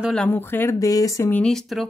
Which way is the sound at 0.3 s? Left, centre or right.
Left.